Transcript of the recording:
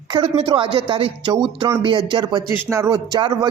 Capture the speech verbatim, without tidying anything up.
ખેડૂત મિત્રો, આજે તારીખ ચૌદ ત્રણ બે હજાર પચીસના રોજ ચાર.